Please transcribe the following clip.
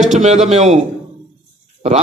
మీద మేము.